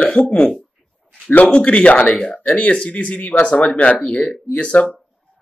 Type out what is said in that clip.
हुक्म लौ उकरिहा अलैहा, यानी ये सीधी सीधी बात समझ में आती है, ये सब।